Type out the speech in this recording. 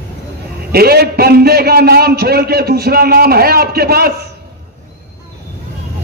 एक बंदे का नाम छोड़ के दूसरा नाम है आपके पास?